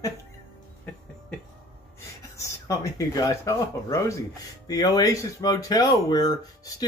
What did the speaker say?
Some of you guys, oh, Rosie, the Oasis Motel where